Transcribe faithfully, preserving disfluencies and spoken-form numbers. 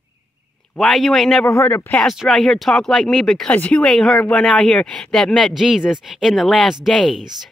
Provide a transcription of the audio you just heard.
Why you ain't never heard a pastor out here talk like me? Because you ain't heard one out here that met Jesus in the last days.